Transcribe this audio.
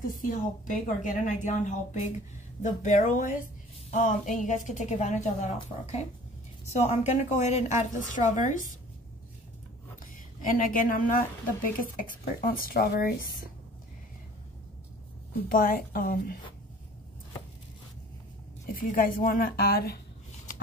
To see how big or get an idea on how big the barrel is, and you guys can take advantage of that offer, okay? So I'm gonna go ahead and add the strawberries. And again, I'm not the biggest expert on strawberries, but if you guys want to add